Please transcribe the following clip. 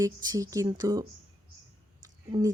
দেখছি কিন্তু।